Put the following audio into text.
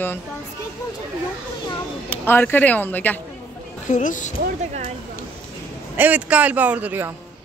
Basketbol topu yok mu ya burada? Arka reyonda gel. Bakıyoruz. Orada galiba. Evet galiba orada Rüyam.